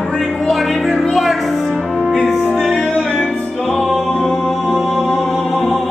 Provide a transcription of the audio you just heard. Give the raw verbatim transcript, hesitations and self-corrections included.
What even worse is still in store.